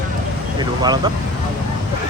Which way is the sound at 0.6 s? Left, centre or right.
Centre.